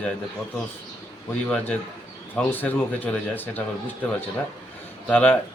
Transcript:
যায়, যে কত পরিবার যে ধ্বংসের মুখে চলে যায় সেটা আবার বুঝতে পারছে না তারা।